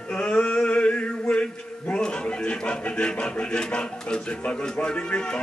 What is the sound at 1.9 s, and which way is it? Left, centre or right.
A man's voice, centre.